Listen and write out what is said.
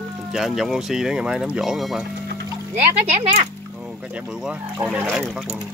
Mình chờ anh giọng oxy để ngày mai đám giỗ nữa các bạn. Nè, cá chẽm nè. Ô, cá chẽm bự quá. Con này nãy mình bắt.